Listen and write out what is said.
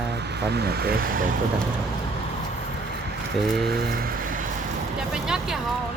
Pab me nyuam peb sawv daws tuaj dag zog. Peb